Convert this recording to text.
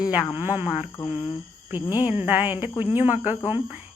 എല്ലാ അമ്മമാർക്കും, പിന്നെ എന്താ എന്റെ കുഞ്ഞുമക്കൾക്കും.